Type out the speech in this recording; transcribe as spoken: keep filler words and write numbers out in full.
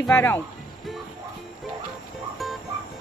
Varão.